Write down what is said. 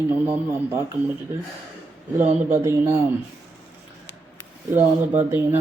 வந்து நம்ம பார்க்க முடிஞ்சுது. இதில் வந்து பார்த்திங்கன்னா.